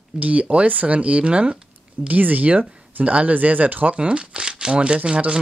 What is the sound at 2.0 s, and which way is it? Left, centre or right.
Speech, right.